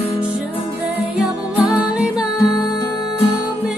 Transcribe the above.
ရှင်တဲ့ရဘဝလေးမှာ။